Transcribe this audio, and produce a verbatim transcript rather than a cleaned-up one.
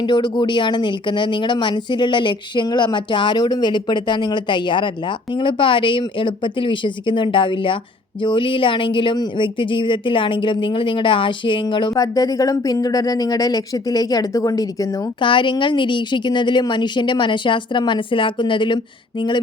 കൂടിയാണ് നിൽക്കുന്നത്. നിങ്ങളുടെ മനസ്സിലുള്ള ലക്ഷ്യങ്ങൾ മറ്റാരോടും വെളിപ്പെടുത്താൻ നിങ്ങൾ തയ്യാറല്ല. നിങ്ങളിപ്പോൾ ആരെയും എളുപ്പത്തിൽ വിശ്വസിക്കുന്നുണ്ടാവില്ല. ജോലിയിലാണെങ്കിലും വ്യക്തിജീവിതത്തിലാണെങ്കിലും നിങ്ങൾ നിങ്ങളുടെ ആശയങ്ങളും പദ്ധതികളും പിന്തുടർന്ന് നിങ്ങളുടെ ലക്ഷ്യത്തിലേക്ക് അടുത്തുകൊണ്ടിരിക്കുന്നു. കാര്യങ്ങൾ നിരീക്ഷിക്കുന്നതിലും മനുഷ്യന്റെ മനഃശാസ്ത്രം മനസ്സിലാക്കുന്നതിലും നിങ്ങൾ.